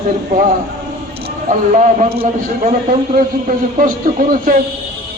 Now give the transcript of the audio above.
মা আল্লাহ বাংলাদেশের গণতন্ত্রের জন্য যে কষ্ট করেছেন।